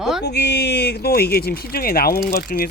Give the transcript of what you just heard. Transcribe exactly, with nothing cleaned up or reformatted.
뽁뽁이도 이게 지금 시중에 나온 것 중에서.